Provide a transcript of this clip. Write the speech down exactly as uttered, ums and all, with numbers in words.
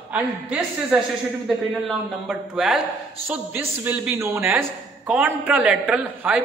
And this is associated with the cranial nerve number twelve. So this will be known as contralateral.